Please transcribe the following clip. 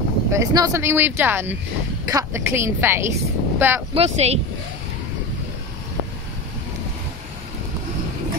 But it's not something we've done, cut the clean face, but we'll see.